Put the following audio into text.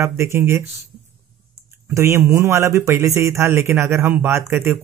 आप देखेंगे तो ये मून वाला भी पहले से ही था, लेकिन अगर हम बात करते हैं।